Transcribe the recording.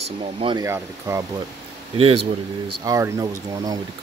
Some more money out of the car, but it is what it is. I already know what's going on with the